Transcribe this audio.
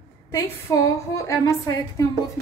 Tem forro, é uma saia que tem um movimento.